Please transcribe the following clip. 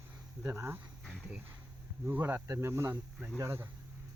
అంతేనా? అంతే. నువ్వు కూడా అట్టే మిమ్మల్ని లంజాడగా.